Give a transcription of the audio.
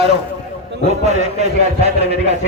ఉప్పల్ వెంకటేష్ గారి చేతుల మీదుగా.